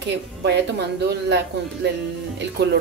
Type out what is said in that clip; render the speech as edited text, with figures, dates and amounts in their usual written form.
Que vaya tomando el color.